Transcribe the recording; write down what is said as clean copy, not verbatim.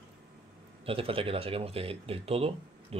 No hace falta que la saquemos del todo.